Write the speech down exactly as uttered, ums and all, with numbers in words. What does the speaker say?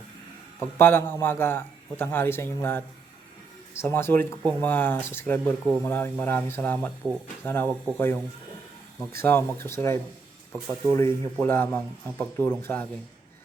Pagpalang ang umaga o tanghali sa inyong lahat. Sa mga sulit ko pong mga subscriber ko, maraming maraming salamat po. Sana wag po kayong magsawa mag-subscribe. Pagpatuloy niyo po lamang ang pagtulong sa akin.